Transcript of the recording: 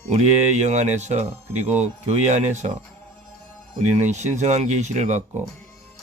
우리의 영 안에서 그리고 교회 안에서 우리는 신성한 계시를 받고.